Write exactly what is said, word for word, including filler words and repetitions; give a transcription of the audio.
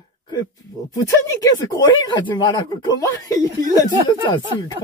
그 부처님께서 고행하지 말라고 그 말을 일러주셨지 않습니까?